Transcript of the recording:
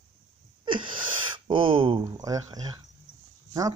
Oo, ayak ayak. Ne